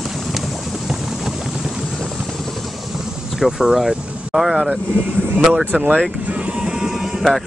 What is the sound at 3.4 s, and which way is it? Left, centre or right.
Speech, centre.